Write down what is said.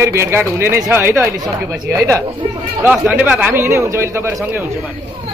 फेरि भेटघाट हुने नै छ है त अहिले सकेपछि है त। ल धन्यवाद, हामी यहीँ नै हुन्छौँ अहिले, तपाईँहरूसँगै हुन्छौँ हामी।